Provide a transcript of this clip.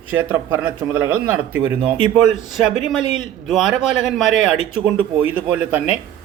ക്ഷേത്ര ഭരണ ചുമതലകൾ നടത്തിവരുന്നു. ഇപ്പോൾ ശബരിമലയിൽ ദ്വാരപാലകന്മാരെ അടിച്ചുകൊണ്ടുപോയതുപോലെ തന്നെ.